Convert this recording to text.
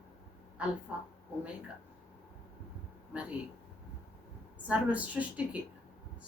Alpha omega. మరి సర్వ సృష్టికి.